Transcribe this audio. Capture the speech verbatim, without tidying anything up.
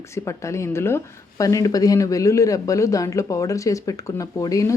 Mixie పట్టాలి. ఇందులో పన్నెండు పదిహేను వెల్లుల్లి రెబ్బలు, దాంట్లో పౌడర్ చేసి పెట్టుకున్న పొడిను.